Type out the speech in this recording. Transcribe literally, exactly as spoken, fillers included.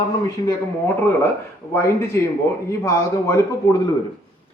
മെഷീന്റെയൊക്കെ മോട്ടറുകൾ wind ചെയ്യുമ്പോൾ ഈ ഭാഗത്തിന് വലുപ്പം കൂടുതൽ വരും.